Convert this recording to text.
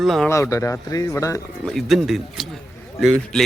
ആളാവട്ടോ രാത്രി ഇവിടെ ഇതുണ്ട്.